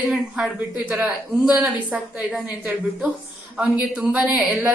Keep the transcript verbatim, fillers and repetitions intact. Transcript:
ಮಾಡ್ಬಿಟ್ಟು ಈ ತರ ಉಂಗುರನ ಬಿಸಾಕ್ತಾ ಇದ್ದಾನೆ ಅಂತ ಹೇಳ್ಬಿಟ್ಟು ಅವನಿಗೆ ತುಂಬಾನೇ ಎಲ್ಲ.